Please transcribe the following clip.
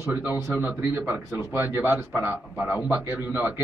Ahorita vamos a hacer una trivia para que se los puedan llevar. Es para un vaquero y una vaquera.